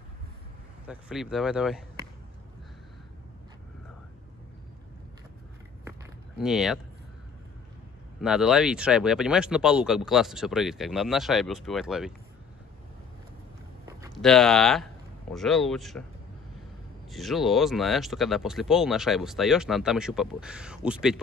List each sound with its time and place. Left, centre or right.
0.8 s speech: centre
5.9 s walk: centre
8.2 s speech: centre
14.1 s speech: centre
17.1 s speech: centre